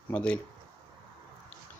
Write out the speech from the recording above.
Модель.